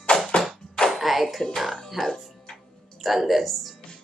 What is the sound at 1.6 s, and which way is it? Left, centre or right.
Speech, centre.